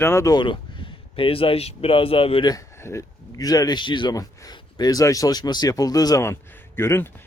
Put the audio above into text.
Plana doğru peyzaj biraz daha böyle güzelleştiği zaman, peyzaj çalışması yapıldığı zaman görün.